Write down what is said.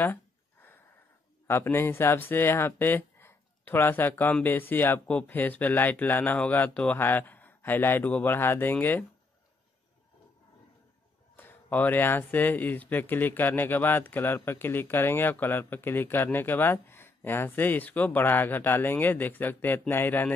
अपने हिसाब से यहाँ पे थोड़ा सा कम बेसी आपको फेस पे लाइट लाना होगा तो हाईलाइट को बढ़ा देंगे। और यहाँ से इस पे क्लिक करने के बाद कलर पर क्लिक करेंगे और कलर पर क्लिक करने के बाद यहाँ से इसको बढ़ा घटा लेंगे। देख सकते हैं इतना ही रहने।